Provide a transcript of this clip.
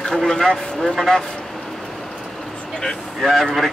Cool enough? Warm enough? Okay. Yeah, everybody.